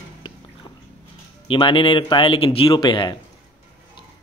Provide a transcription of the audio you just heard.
ये मायने नहीं रखता है, लेकिन 0 पे है।